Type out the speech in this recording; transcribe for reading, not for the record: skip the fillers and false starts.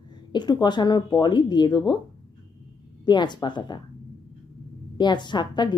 একটু কষানোর পরই দিয়ে দেবো পেঁয়াজ পাতাটা। পেঁয়াজ শাকটা।